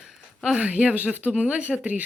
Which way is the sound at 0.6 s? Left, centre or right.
Right.